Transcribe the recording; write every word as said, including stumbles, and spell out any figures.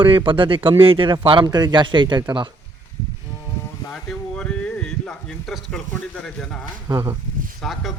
ಪದ್ಧತಿ ಕಮ್ಮಿ ಐತೆ, ಫಾರಮ್ ತಳಿ ಜಾಸ್ತಿ ಐತೈತಲ್ಲ. ಹ್ಮ್, ನಾಟಿ ಹೋರಿ ಇಲ್ಲ, ಇಂಟ್ರೆಸ್ಟ್ ಕಳ್ಕೊಂಡಿದ್ದಾರೆ ಜನ. ಹಾಂ ಹಾಂ. ಸಾಕೋದು.